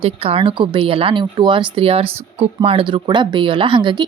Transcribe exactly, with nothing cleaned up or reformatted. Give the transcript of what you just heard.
ಕಾರಣಕ್ಕೂ ಬೇಯಲ್ಲ. ನೀವು two hours three hours cook ಮಾಡಿದ್ರು ಕೂಡ ಬೇಯೋಲ್ಲ. ಹಾಗಾಗಿ.